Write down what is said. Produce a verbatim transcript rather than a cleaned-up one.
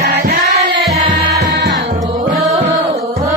La la la.